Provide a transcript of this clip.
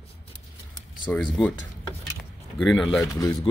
So it's good. Green and light blue is good.